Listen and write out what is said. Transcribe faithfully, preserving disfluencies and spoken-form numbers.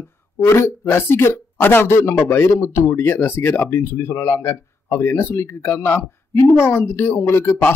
ஒரு ரசிகர், அதாவது நம்ம வைரமுத்துவுடைய ரசிகர் அப்படின்னு சொல்லி சொல்லலாங்க. அவர் என்ன சொல்லிட்டு இருக்காருன்னா, இன்னுமா வந்துட்டு உங்களுக்கு.